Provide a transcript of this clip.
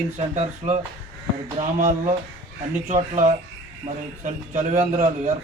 సెంటర్స్లో మరి గ్రామాల్లో అన్ని చోట్ల మరి చలివేంద్రాలు.